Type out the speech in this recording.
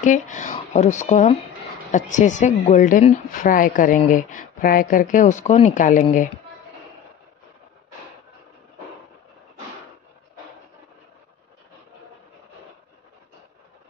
के और उसको हम अच्छे से गोल्डन फ्राई करेंगे। फ्राई करके उसको निकालेंगे।